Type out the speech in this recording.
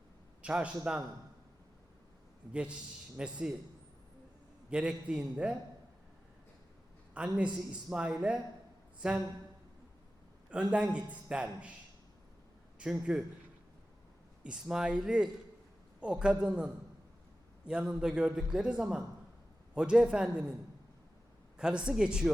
Çarşıdan geçmesi gerektiğinde annesi İsmail'e sen önden git dermiş. Çünkü İsmail'i o kadının yanında gördükleri zaman Hoca Efendi'nin karısı geçiyor.